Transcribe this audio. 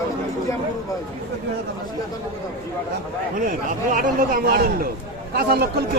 মানে আপনি আটের লোক, আমি আটের লোক, কাঁচা লোক।